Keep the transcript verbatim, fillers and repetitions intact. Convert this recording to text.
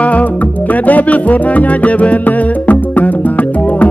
Kedu ebe ịfụnanya jebele ka nna jụọ?